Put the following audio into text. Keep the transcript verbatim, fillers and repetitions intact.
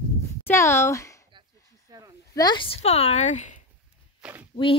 So, thus far, we